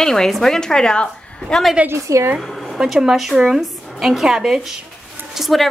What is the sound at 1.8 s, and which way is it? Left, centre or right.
Speech, right.